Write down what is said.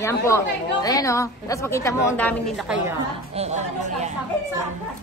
Ayan po. Ayan o. Tapos makita mo ang dami nila kaya. Oo. Ayan.